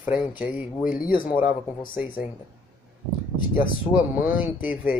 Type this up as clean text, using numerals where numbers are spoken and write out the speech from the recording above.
Frente aí, o Elias morava com vocês ainda. Acho que a sua mãe teve.